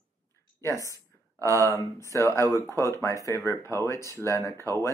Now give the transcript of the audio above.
Yes. So I would quote my favorite poet, Leonard Cohen.